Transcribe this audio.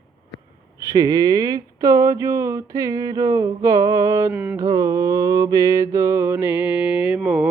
সিক্ত যূথির গন্ধ বেদনে।